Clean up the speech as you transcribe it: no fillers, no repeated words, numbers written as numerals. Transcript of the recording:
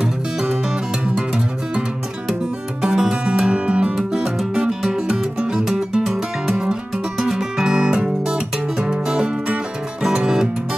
(no speech)